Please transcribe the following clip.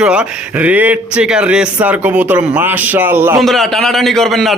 Red checker racer কবুতর, মাশাআল্লাহ। বন্ধুরা টানাটানি করবেন না।